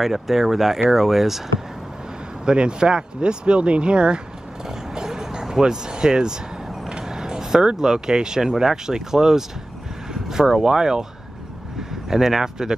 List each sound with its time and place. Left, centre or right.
0.0 s speech: centre
2.4 s speech: right
4.6 s a sound: centre
6.9 s vehicle: right
7.7 s speech: centre
10.1 s vehicle: centre
10.6 s speech: centre